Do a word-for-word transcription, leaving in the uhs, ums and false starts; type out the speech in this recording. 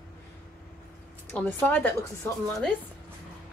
On the side that looks something like this.